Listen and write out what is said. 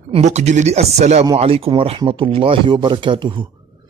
Mbokk julli di, asalaamualeykum wa rahmatullahi wa barakaatuhu.